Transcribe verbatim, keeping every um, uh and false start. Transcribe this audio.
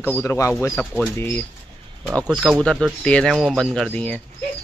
कबूतरों को आए हुए सब खोल दिए, और कुछ कबूतर तो तेज़ हैं वो बंद कर दिए हैं।